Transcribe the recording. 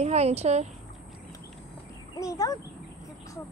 快点吃。你都。